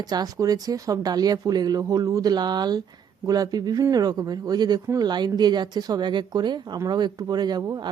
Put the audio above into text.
চাষ করেছে সব ডালিয়া ফুল, এগুলো হলুদ, লাল, গোলাপি, বিভিন্ন রকমের। ওই যে দেখুন লাইন দিয়ে যাচ্ছে সব এক এক করে, আমরাও একটু পরে যাব। আর